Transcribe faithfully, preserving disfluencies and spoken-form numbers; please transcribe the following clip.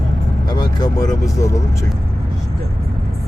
Hemen kameramızı alalım, çek. Şimdi.